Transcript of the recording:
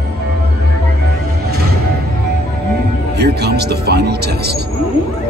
Here comes the final test.